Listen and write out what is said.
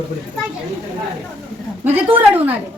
म्हणजे तू रडून आले.